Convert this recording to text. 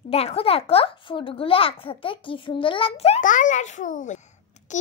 দেখো দেখো, ফুলগুলো একসাথে কি সুন্দর লাগছে, কালারফুল।